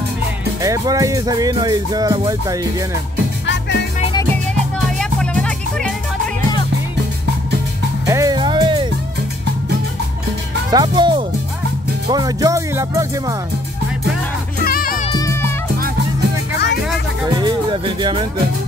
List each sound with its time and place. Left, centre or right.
0.6 s music: centre
4.9 s music: centre
8.1 s music: centre
10.7 s speech: centre
12.1 s music: centre
14.6 s music: left
15.1 s music: centre
17.3 s speech: centre